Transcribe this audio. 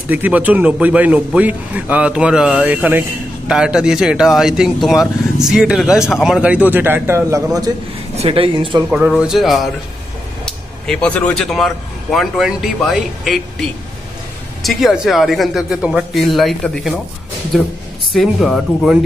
দেখতেই পাচ্ছ 90/90 তোমার এখানে টায়ারটা দিয়েছে। এটা I think তোমার সিয়েটের গাইস, আমার গাড়িতেও যে টায়ারটা লাগানো আছে সেটাই ইনস্টল করা রয়েছে। আর এই পাশে রয়েছে তোমার 120/80, ঠিকই আছে। আর এখান থেকে তোমরা টেল লাইটটা দেখে নাও, যে সেম 220।